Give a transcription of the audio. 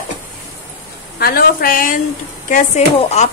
Hello friend, कैसे हो आप?